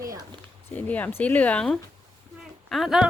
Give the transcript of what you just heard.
สี่เหลี่ยม สีเหลือง อ่ะแล้ว